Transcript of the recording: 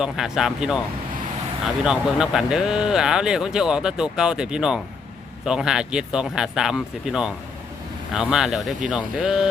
253พี่น้อง พี่น้องเบิ่งนับกันเด้อเอาเลขของจะออกแตะตัวเก่าแต่พี่น้อง257 253สิพี่น้อง เอามาแล้วเด้อพี่น้องเด้